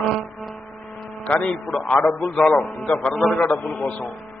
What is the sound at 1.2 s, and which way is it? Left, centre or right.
Speech, left.